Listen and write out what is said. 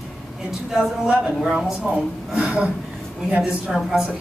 In 2011, we're almost home, we have this term.